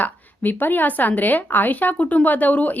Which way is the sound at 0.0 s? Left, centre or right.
Left.